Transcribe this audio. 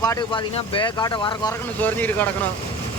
பாட்டுக்கு பார்த்தீங்கன்னா பேக்காட்ட வர குறக்குன்னு சொரிஞ்சிட்டு கிடக்கணும்.